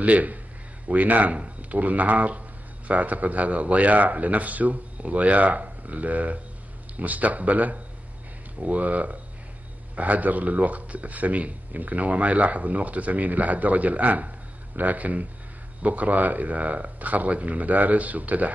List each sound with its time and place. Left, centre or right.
0.0 s a man's voice: right